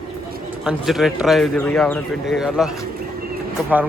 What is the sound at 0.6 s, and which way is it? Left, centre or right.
Speech, centre.